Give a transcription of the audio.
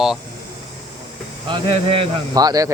พระแท้ๆทาง พระแ